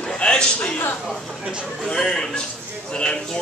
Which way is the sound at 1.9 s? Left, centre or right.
Centre.